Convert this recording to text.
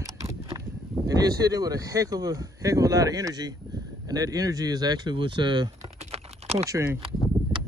It is hitting with a heck of a lot of energy, and that energy is actually what's puncturing.